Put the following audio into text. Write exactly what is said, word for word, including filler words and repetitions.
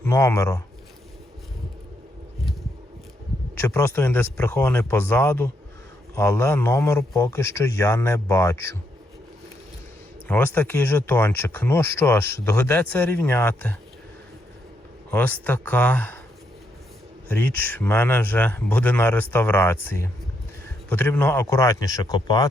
Номеру. Чи просто він десь прихований позаду, але номеру поки що я не бачу. Ось такий жетончик. Ну що ж, доведеться рівняти. Ось така річ в мене вже буде на реставрації. Потрібно акуратніше копати.